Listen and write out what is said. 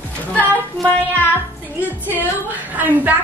Back my ass, YouTube. I'm back.